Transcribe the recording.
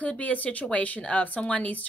Could be a situation of someone needs